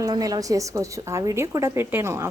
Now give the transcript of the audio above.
నిల్వ చేసుకోవచ్చు. ఆ వీడియో కూడా పెట్టాను.